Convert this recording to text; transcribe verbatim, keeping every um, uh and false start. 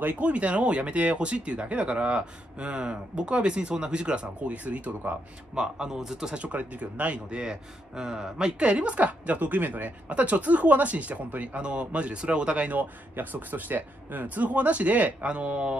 害行為みたいなのをやめてほしいっていうだけだから、うん、僕は別にそんな藤倉さんを攻撃する意図とか、まあ、あの、ずっと最初から言ってるけどないので、うん、まあ、一回やりますか。じゃあトークイベントね。またちょ、通報はなしにして、本当に。あの、マジで、それはお互いの約束として、うん、通報はなしで、あの